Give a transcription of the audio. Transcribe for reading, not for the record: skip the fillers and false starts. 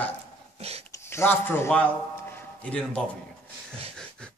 But after a while, it didn't bother you.